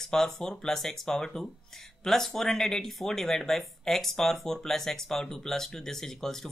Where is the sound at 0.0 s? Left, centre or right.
Centre.